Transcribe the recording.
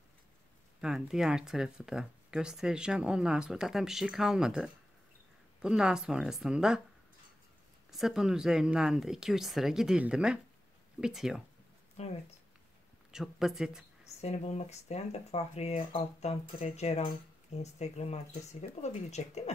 Ben diğer tarafı da göstereceğim. Ondan sonra zaten bir şey kalmadı. Bundan sonrasında sapın üzerinden de 2-3 sıra gidildi mi bitiyor. Evet. Çok basit. Seni bulmak isteyen de Fahriye_Ceran Instagram adresiyle bulabilecek, değil mi?